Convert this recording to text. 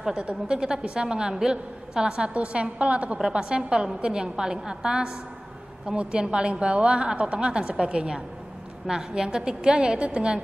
Seperti itu. Mungkin kita bisa mengambil salah satu sampel atau beberapa sampel, mungkin yang paling atas, kemudian paling bawah atau tengah dan sebagainya. Nah, yang ketiga yaitu dengan